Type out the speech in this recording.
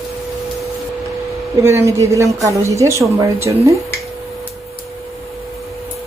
এবার আমি দিয়ে দিলাম কালো জিরে সোমবারের জন্যে।